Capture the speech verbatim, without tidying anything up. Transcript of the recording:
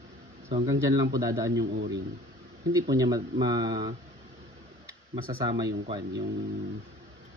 So hanggang dyan lang po dadaan yung O-ring. Hindi po niya ma, ma masasama yung kwan, yung.